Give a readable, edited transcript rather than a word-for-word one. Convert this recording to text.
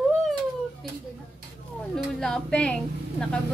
Oh, Lula, pink.